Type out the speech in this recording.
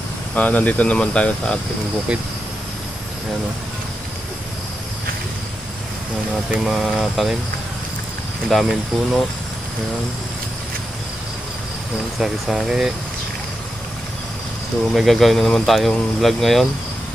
Nandito naman tayo sa ating bukid. Ayan o. Ayan ating mga tanim. Ang daming puno. Ayan. Ayan, sari-sari. So may gagawin na naman tayong vlog ngayon.